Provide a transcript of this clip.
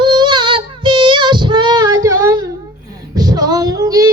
আত্মীয় স্বজন সঙ্গী।